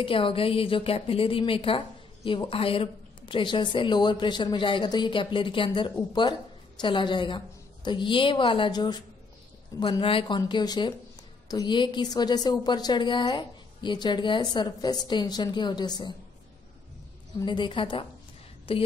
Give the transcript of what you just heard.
क्या हो गया, ये जो कैपिलरी में था ये हायर प्रेशर से लोअर प्रेशर में जाएगा तो ये कैपिलरी के अंदर ऊपर चला जाएगा। तो ये वाला जो बन रहा है कॉन्केव शेप, तो ये किस वजह से ऊपर चढ़ गया है, ये चढ़ गया है सरफेस टेंशन की वजह से, हमने देखा था। तो ये।